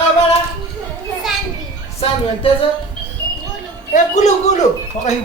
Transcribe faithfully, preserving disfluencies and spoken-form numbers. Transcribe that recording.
बाळा? सानवी. आणि त्याचं? ए, गुलू गुलू. हो का ही.